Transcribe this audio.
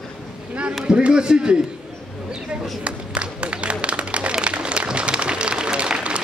Пригласите их.